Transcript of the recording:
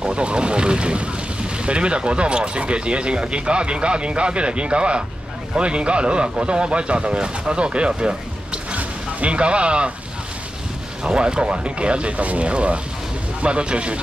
果冻拢无卖钱。欸，你欲食果冻无？先加钱的，先银胶啊，银胶啊，银胶啊，紧来银胶啊！我欲银胶就好啊，果冻我无爱炸转去啊，啊做鸡后壁。银胶啊！啊，我来讲啊，恁加遐济当然好啊，莫阁招收。